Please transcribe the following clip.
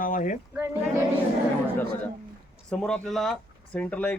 नाव आहे गणेश दरवाजा. समोर आपल्याला सेंटरला एक.